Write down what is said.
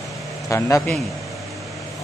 ठंडा पियेंगे?